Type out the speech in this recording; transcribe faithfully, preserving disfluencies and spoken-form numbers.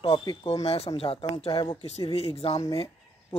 Topic को मैं समझाता हूँ, चाहे वो किसी भी एग्ज़ाम में।